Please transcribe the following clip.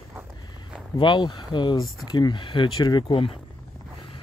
Вал з таким черв'яком.